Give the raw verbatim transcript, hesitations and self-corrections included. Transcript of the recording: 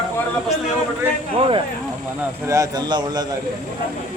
ಅಮ್ಮನ ಸರಿ ಆಯ್ತು, ಎಲ್ಲ ಒಳ್ಳೇದಾಗಲಿ.